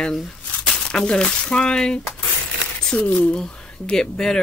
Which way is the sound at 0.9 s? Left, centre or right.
Centre.